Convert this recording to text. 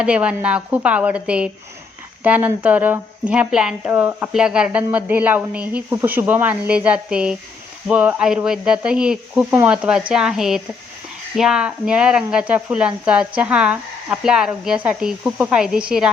देवांना खूप आवडते. त्यानंतर ह्या प्लांट आपल्या गार्डनमध्ये लावणेही खूप शुभ मानले जाते व आयुर्वेदातही खूप महत्त्वाचे आहेत. ह्या निळ्या रंगाच्या फुलांचा चहा आपल्या आरोग्यासाठी खूप फायदेशीर.